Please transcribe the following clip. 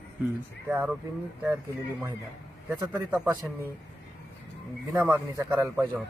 त्या आरोपींनी तयार केलेली महिला, त्याचा तरी तपास यांनी बिना मागणीचा करायला पाहिजे होता.